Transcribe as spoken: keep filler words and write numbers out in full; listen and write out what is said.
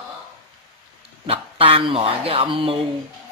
Đập tan mọi cái âm mưu.